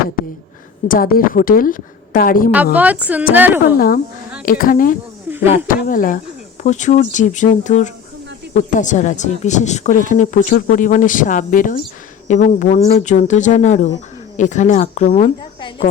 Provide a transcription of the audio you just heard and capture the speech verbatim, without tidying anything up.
সাথে যাদের হোটেল তারই মা। बहुत सुंदर জানতে পারলাম এখানে রাত্রেবেলা প্রচুর জীবজন্তুর অত্যাচার আছে, বিশেষ করে এখানে প্রচুর পরিমাণে সাপ বেরোয় এবং বন্য জন্তু জানোয়ারও এখানে আক্রমণ।